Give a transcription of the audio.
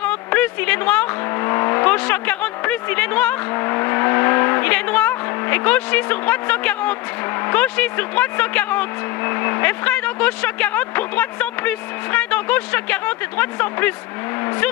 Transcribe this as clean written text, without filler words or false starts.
Plus, il est noir. Gauche 140 plus, il est noir. Il est noir. Et gauchy sur droite 140. Gauchy sur droite 140. Et frein dans gauche 140 pour droite 100 plus. Frein dans gauche 140 et droite 100 plus. Sur